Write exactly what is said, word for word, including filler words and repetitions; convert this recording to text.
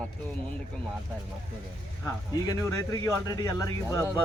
ಮತ್ತು ಮುಂದಕ್ಕೆ ಮಾಡ್ತಾರೆ ಮತ್ತು. ಹಾ, ಈಗ ನೀವು ರೈತರಿಗೆ ಆಲ್ರೆಡಿ ಎಲ್ಲರಿಗೆ.